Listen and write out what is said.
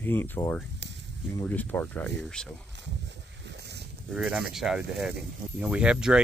He ain't far. I mean, we're just parked right here, so. We're good. I'm excited to have him. You know, we have Dre.